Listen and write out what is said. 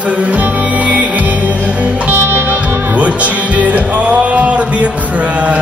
For real, what you did ought to be a crime.